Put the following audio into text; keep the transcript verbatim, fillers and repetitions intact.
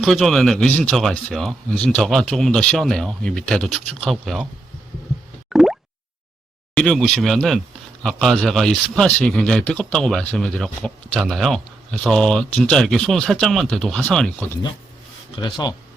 쿨 존에는 은신처가 있어요. 은신처가 조금 더 시원해요. 이 밑에도 축축하고요. 위를 보시면은 아까 제가 이 스팟이 굉장히 뜨겁다고 말씀을 드렸잖아요. 그래서 진짜 이렇게 손 살짝만 대도 화상을 입거든요. 그래서.